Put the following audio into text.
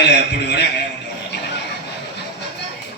எப்படி வரையும் கையை கொண்டு.